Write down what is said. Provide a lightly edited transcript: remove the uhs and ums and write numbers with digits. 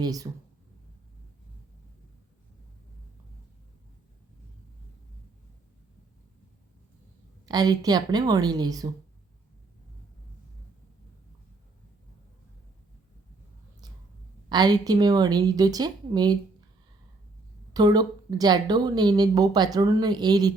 લઈશું. આ રીતે આપણે વણી લઈશું. આ રીતે મેં વણી લીધો છે. મેં થોડોક જાડો ને એને બહુ પાતળો નહીં, એ રીતે.